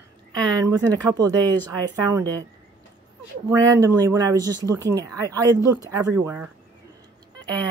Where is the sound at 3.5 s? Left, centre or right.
Centre.